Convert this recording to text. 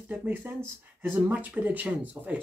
If that makes sense, has a much better chance of